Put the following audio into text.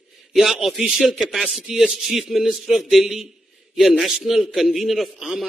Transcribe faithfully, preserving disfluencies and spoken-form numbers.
या official capacity as Chief Minister of Delhi या national convener of Aam.